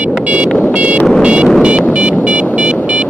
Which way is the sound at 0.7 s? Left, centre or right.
Right.